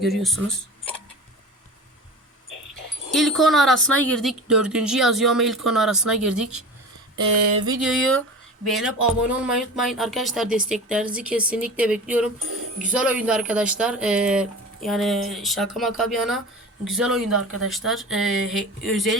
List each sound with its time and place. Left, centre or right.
0.0 s speech: centre
3.1 s speech: centre
7.2 s a sound: right
7.6 s speech: centre
12.4 s speech: right
12.9 s speech: centre